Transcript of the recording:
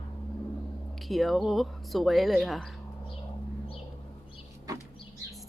เขียวสวยเลยค่ะ